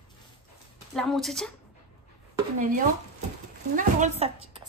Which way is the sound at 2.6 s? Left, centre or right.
Right.